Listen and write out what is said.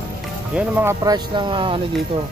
Yan ang mga price ng ano dito.